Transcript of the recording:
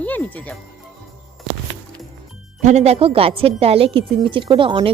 নিয়ে নিচে যাব। এখানে দেখো গাছের ডালে কিচিরমিচির করে অনেক।